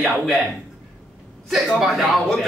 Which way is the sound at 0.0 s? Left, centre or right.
Centre.